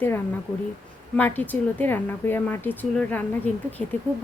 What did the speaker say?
রান্না করি, মাটির চুলোতে রান্না করি। আর মাটির চুলোর রান্না কিন্তু খেতে খুব।